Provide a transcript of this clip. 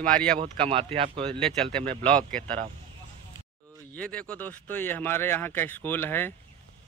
बीमारियाँ बहुत कम आती है। आपको ले चलते हैं अपने ब्लॉग के तरफ। तो ये देखो दोस्तों, ये हमारे यहाँ का स्कूल है।